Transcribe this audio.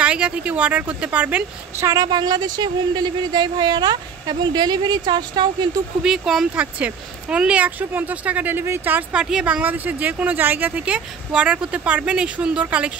জায়গা থেকে অর্ডার করতে পারবেন। সারা বাংলাদেশে হোম ডেলিভারি দেয় ভাইয়ারা এবং ডেলিভারি চার্জটাও কিন্তু খুবই কম থাকছে। অনলি 150 টাকা ডেলিভারি চার্জ পাঠিয়ে বাংলাদেশের যে কোনো জায়গা থেকে অর্ডার করতে পারবেন এই সুন্দর কালেকশন।